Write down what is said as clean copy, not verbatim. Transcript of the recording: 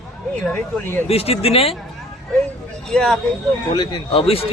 এইভাবেই চলে যায়। বৃষ্টির দিনে? এই ইয়ে আছে। পলিথিন। ও, বৃষ্টি।